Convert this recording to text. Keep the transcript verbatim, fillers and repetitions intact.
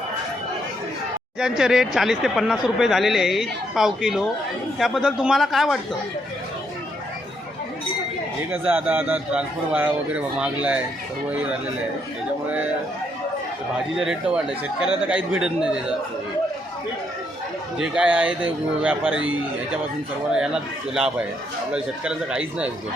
भाज्यांचे रेट चाळीस ते पन्नास रुपये झालेले आहे पाव किलो, त्याबद्दल तुम्हाला काय वाटतं? हे कसं आता आता ट्रान्सपोर्ट भाडा वगैरे महागला आहे, सर्व हे झालेलं आहे, त्याच्यामुळे ते भाजीचे रेट तर वाढले. शेतकऱ्याला तर काहीच भेटत नाही त्याच्यात. जे काय आहे ते व्यापारी ह्याच्यापासून सर्वांना यांनाच लाभ आहे, आपल्या शेतकऱ्यांचा काहीच नाही.